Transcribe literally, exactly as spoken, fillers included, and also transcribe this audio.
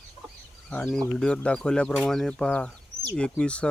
आणि व्हिडिओत दाखवल्याप्रमाणे पहा, एकवीस.